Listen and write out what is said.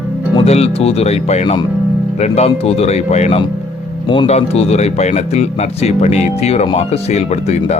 முதல் தூதுரை பயணம், இரண்டாம் தூதுரை பயணம், மூன்றாம் தூதுரை பயணத்தில் நற்செய்தி பணி தீவிரமாக செயல்படுத்துகின்றார்.